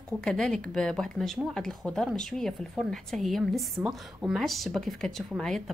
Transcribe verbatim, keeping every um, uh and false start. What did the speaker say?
وكذلك بواحد المجموعة الخضر مشوية في الفرن حتى هي منسمه ومعشبه كيف كتشوفوا معايا.